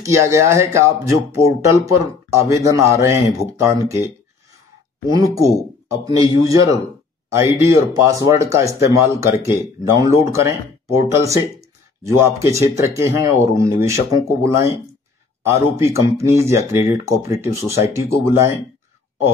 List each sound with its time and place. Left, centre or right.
0.0 s speech: centre
5.1 s speech: centre
7.3 s speech: centre